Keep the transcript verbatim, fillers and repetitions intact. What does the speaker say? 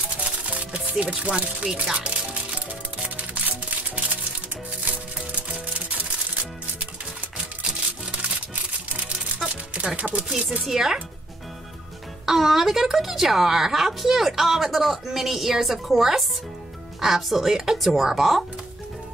Let's see which ones we got. Oh, I got a couple of pieces here. Aw, we got a cookie jar. How cute. Oh, with little mini ears, of course. Absolutely adorable.